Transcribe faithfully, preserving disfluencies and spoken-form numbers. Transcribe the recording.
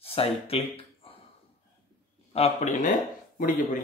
cyclic அப்படின்னு முடிக்க போறீங்க.